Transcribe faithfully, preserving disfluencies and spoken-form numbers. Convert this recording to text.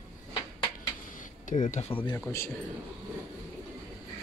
تقدر تحفظ بيها كل شيء.